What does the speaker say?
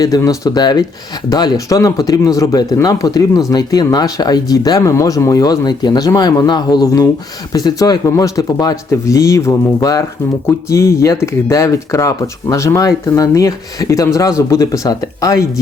99. Далі, що нам потрібно зробити? Нам потрібно знайти наше ID. Де ми можемо його знайти? Нажимаємо на головну. Після цього, як ви можете побачити, в лівому верхньому куті є таких 9 крапочок. Нажимаєте на них, і там зразу буде писати ID.